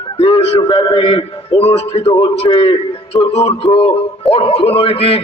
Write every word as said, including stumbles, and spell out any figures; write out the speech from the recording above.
দেশব্যাপী অনুষ্ঠিত হচ্ছে চতুর্থ অর্থনৈতিক।